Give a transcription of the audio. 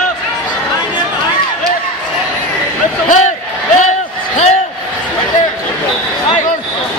Lift the leg. Left, left. Right there. Right.